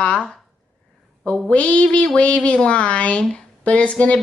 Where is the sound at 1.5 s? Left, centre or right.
Left.